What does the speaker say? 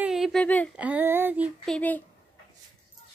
Baby, I love you, baby.